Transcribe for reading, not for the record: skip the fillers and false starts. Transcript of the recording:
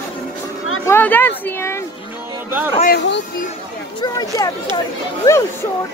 Well, that's the end. You know all about it. I hope you enjoyed the episode. It's really short.